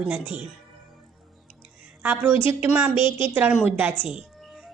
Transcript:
નથી. આ પ્રોજેક્ટમાં બે કે ત્રણ મુદ્દા છે.